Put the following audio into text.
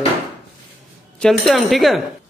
चलते हैं हम, ठीक है।